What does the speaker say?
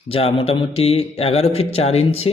যা মোটামুটি 11 ফিট 4 ইঞ্চি।